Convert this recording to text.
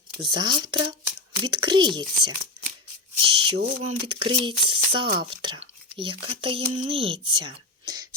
Завтра відкриється. Що вам відкриється завтра? Яка таємниця?